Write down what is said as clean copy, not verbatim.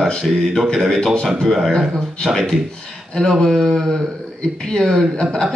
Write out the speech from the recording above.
Et donc elle avait tendance un peu à s'arrêter. Alors, et puis après.